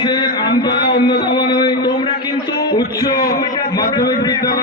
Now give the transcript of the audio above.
আমতলা অন্যতম তোমরা কিন্তু উচ্চ মাধ্যমিক বিদ্যালয়।